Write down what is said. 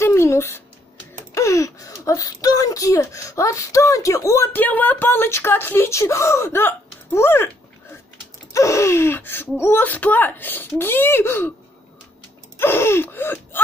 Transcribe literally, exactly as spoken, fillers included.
Минус. Отстаньте! Отстаньте! О, первая палочка, отлично! Да, вы... Господи!